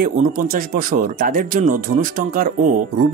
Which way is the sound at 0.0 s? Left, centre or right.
Right.